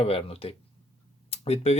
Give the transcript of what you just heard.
Перевернутий. Відповідно,